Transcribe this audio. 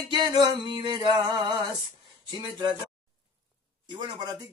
Quiero a mí verás, si me trata. Y bueno, para ti.